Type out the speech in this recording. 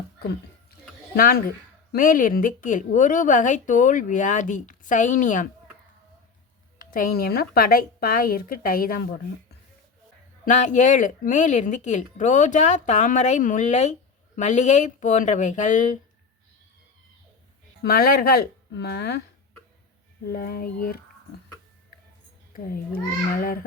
4. மேலிருந்து கீழ். ஒரு வகை தோல் வியாதி சைனியம். சைனியம்னா படை, பாயிற்கு டை தான் போடணும். 7. மேலிருந்து கீழ். ரோஜா, தாமரை, முல்லை, மல்லிகை போன்றவைகள் மலர்கள். மலர்கள்.